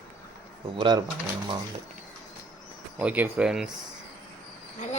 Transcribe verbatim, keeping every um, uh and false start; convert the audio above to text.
சூப்பராக இருப்பாங்க எங்கள் அம்மா வந்து. Okay friends.